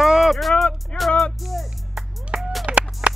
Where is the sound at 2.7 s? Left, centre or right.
Right.